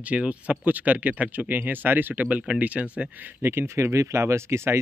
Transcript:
जो सब कुछ करके थक चुके हैं, सारी सुटेबल कंडीशंस है, लेकिन फिर भी फ्लावर्स की साइज़।